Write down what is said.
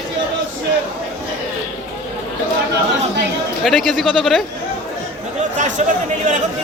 এটা কেজি কত করে? 400 টাকা।